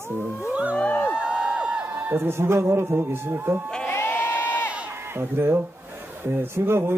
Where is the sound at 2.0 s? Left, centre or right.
Right.